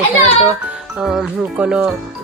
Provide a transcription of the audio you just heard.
এখানে তো কোনো।